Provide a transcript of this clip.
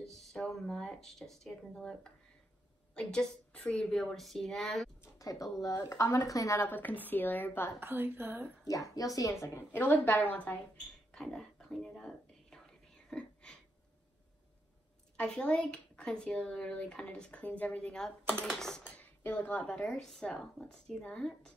So much just to get them to look, like just for you to be able to see them type of look. I'm gonna clean that up with concealer, but I like that. Yeah, you'll see in a second. It'll look better once I kind of clean it up, if you know what I mean. I feel like concealer literally kind of just cleans everything up and makes it look a lot better. So let's do that.